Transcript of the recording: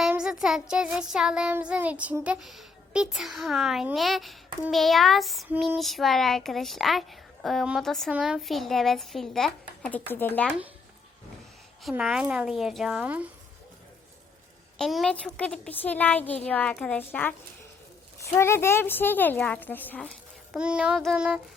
Eşyalarımızı tanıtacağız. Eşyalarımızın içinde bir tane beyaz miniş var arkadaşlar. Moda sanırım filde. Evet, filde. Hadi gidelim. Hemen alıyorum. Elime çok garip bir şeyler geliyor arkadaşlar. Şöyle de bir şey geliyor arkadaşlar. Bunun ne olduğunu